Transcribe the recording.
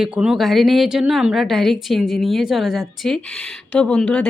কোনো গাড়ি নেই, এই জন্য আমরা ডাইরেক্ট সিএনজি নিয়ে চলে যাচ্ছি। তো বন্ধুরা।